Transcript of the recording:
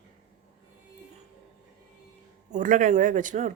உருளைக்கிழங்கு வேக வச்சுன்னா ஒரு.